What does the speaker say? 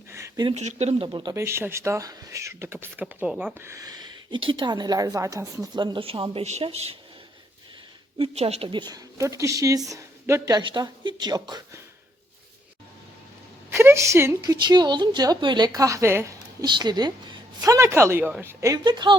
Benim çocuklarım da burada 5 yaşta. Şurada kapısı kapalı olan. İki taneler zaten sınıflarında şu an 5 yaş. 3 yaşta bir. 4 kişiyiz. 4 yaşta hiç yok. Kreşin küçüğü olunca böyle kahve işleri sana kalıyor. Evde kal.